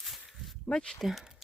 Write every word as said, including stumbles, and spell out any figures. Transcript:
Бачите?